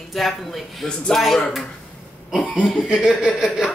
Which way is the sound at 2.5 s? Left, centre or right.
Centre.